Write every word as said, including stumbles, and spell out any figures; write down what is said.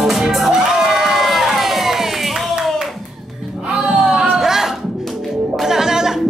야! 가자 가자 가자.